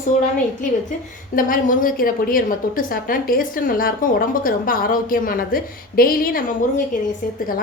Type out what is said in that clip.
சூடான இட்லி வச்சு இந்த மாதிரி முருங்கைக்கீரை பொடியை நம்ம தொட்டு சாப்பிட்டா டேஸ்ட்டும் நல்லாயிருக்கும், உடம்புக்கு ரொம்ப ஆரோக்கியமானது. டெய்லியும் நம்ம முருங்கைக்கீரையை சேர்த்துக்கலாம்.